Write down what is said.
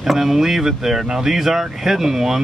And then leave it there. Now these aren't hidden ones.